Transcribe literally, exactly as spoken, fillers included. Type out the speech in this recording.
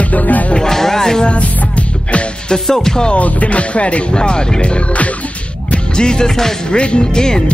The people are rising. The so-called Democratic Party. Jesus has ridden in.